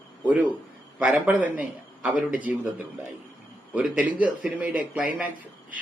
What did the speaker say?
ഒരു പരമ്പര തന്നെ അവരുടെ ജീവിതത്തിലുണ്ടായി. ഒരു തെലുങ്ക് സിനിമയുടെ ക്ലൈമാക്സ്.